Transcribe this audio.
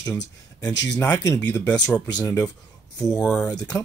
And she's not going to be the best representative for the company.